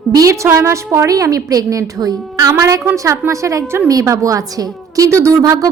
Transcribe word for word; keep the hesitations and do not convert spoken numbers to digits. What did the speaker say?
বিয়ের ছয় মাস পরেই আমি প্রেগনেন্ট হই। আমার এখন সাত মাসের একজন মেয়ে বাবু আছে। কিন্তু দুর্ভাগ্য।